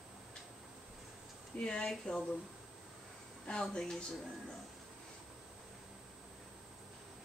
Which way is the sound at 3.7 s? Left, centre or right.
Centre.